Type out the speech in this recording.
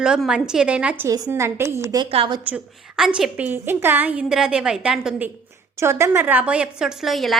మంచి ఏదైనా చేసిందంటే ఇదే కావచ్చు అని చెప్పి ఇంకా ఇందిరాదేవి అయితే అంటుంది. చూద్దాం మరి రాబోయే ఎపిసోడ్స్లో ఇలా.